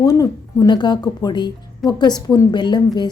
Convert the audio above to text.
Spoon మునగాకు పొడి, 1 spoon బెల్లం వేసి.